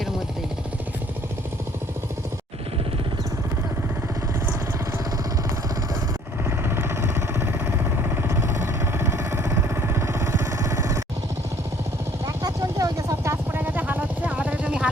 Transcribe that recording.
এর মধ্যেই। ট্রাক্টর চলছে, ওই যে সব চাষ করে গেছে, হাল হচ্ছে। আমাদের জমি হাল।